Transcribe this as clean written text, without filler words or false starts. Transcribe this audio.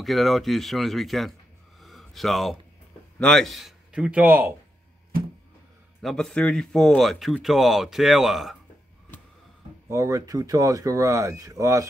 Get it out to you as soon as we can. So, nice. Too Tall. Number 34, Too Tall, Taylor. Over at Too Tall's Garage. Awesome.